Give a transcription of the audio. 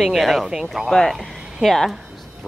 It, I think, but yeah.